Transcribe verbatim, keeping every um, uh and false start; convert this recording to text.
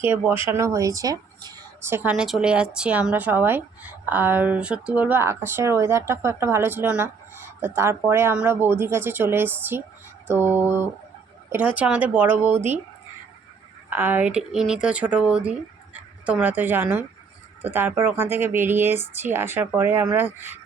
বসানো হয়েছে, সেখানে চলে যাচ্ছি আমরা সবাই। আর সত্যি বলবো, আকাশের ওয়েদারটা খুব একটা ভালো ছিল না। তো তারপরে আমরা বৌদির কাছে চলে এসেছি। তো এটা হচ্ছে আমাদের বড় বৌদি, আর এটা ইনি তো ছোটো বৌদি, তোমরা তো জানোই। তো তারপর ওখান থেকে বেরিয়ে এসেছি। আসার পরে আমরা।